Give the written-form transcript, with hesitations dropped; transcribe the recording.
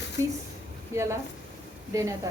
Piece याला देण्यात आले.